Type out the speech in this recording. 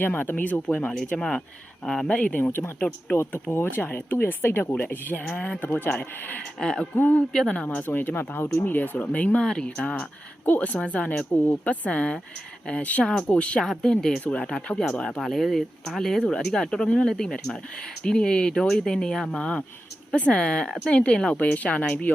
ရက်မှာသမီးစိုးပွဲမှာလေကျမမအေတင်ကိုကျမတော်တော်သဘောကျတယ်သူ့ရဲ့စိတ်ဓာတ်ကိုလည်းအရမ်းသဘောကျတယ်အဲအခုပြဿနာမှာဆိုရင်ကျမဘာကိုတွေးမိလဲဆိုတော့မိန်းမတွေကကို့အစွမ်းစားနဲ့ကိုပိုက်ဆံရှာကိုရှာသင့်တယ်ဆိုတာဒါထောက်ပြသွားတာဘာလဲဆိုတော့အဓိကတော်တော်များများလည်းသိမယ်ထင်ပါတယ်ဒီနေ့ဒေါ်အေတင်နေရာမှာပိုက်ဆံအသင့်တင့်လောက်ပဲရှာနိုင်ပြီး။